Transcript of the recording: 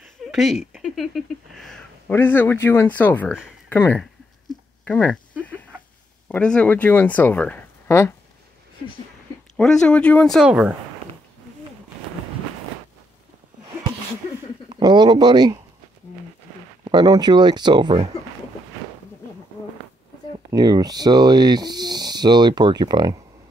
Pete, what is it with you and silver? Come here. Come here. What is it with you and silver? Huh? What is it with you and silver? My little buddy? Why don't you like silver? You silly, silly porcupine.